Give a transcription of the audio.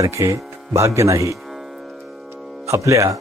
सारखे भाग्य नाही. आपल्या.